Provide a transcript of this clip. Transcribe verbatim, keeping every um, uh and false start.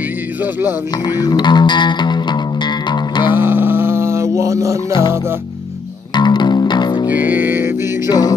Jesus loves you. Love one another. Forgive each other.